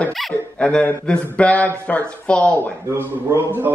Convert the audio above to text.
Like, and then this bag starts falling. It was the World.